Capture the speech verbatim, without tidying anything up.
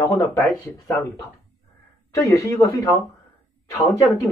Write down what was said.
然后呢，白棋三路一炮，这也是一个非常常见的定。